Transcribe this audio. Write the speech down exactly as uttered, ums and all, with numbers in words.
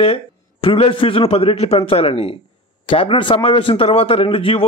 Privilege ఫీజును పది రెట్లు పెంచాలని. కేబినెట్ సమావేశం తర్వాత రెండు జీవో.